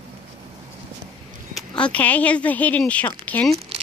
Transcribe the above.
Okay, here's the hidden Shopkin.